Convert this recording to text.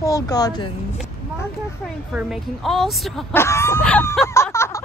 Paul Gardens. Martha Frank for making all stops.